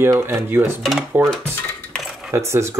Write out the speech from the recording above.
And USB port. That says